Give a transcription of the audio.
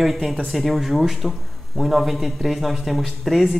1,80 seria o justo, 1,93 nós temos 13